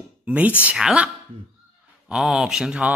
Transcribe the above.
没钱了。哦，平常。